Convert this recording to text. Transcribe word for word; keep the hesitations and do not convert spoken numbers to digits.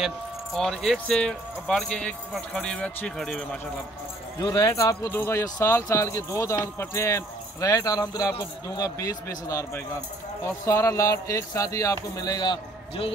और एक से बढ़ के एक पट खड़ी हुई, अच्छी खड़ी हुई माशाल्लाह। जो रेट आपको दूंगा, ये साल साल के दो दांत पट्टे हैं, रेट अल्हम्दुलिल्लाह आपको दूंगा बीस बीस हज़ार रुपये का और सारा लाट एक साथ ही आपको मिलेगा। जो।